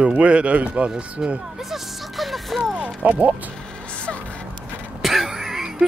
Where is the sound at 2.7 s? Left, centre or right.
Right.